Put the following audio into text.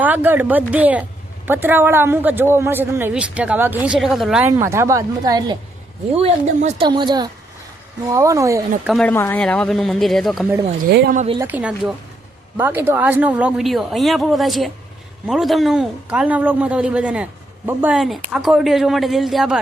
આગળ બધે પતરાવાળા અમુક જ જોવા મળશે તમને 20%, બાકી 80% તો લાઈનમાં ધાબા જ હતા. એટલે વ્યૂ એકદમ મસ્ત મજાનું આવવાનો હોય. અને કમેન્ટમાં અહીંયા રામાપીરનું મંદિર છે તો કમેન્ટમાં જય રામાપીર લખી નાખજો. બાકી તો આજનો વ્લોગ વિડીયો અહીંયા પૂરો થાય છે. મળું તમને હું કાલના વ્લોગમાં. તો બધી બધાને બબ્બા અને આખો વિડીયો જોવા માટે દિલથી આભાર.